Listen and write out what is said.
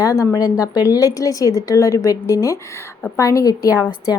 നമ്മുടെ പെല്ലറ്റിൽ ചെയ്തിട്ടുള്ള ഒരു ബെഡിന് പണി കിട്ടിയ അവസ്ഥയാണ്.